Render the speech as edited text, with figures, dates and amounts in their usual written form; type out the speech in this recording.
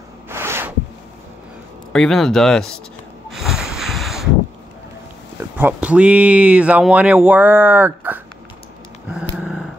Or even the dust. Please, I want it to work.